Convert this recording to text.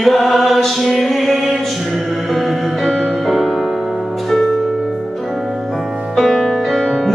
신실하신 주.